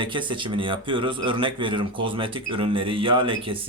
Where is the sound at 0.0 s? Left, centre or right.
Centre.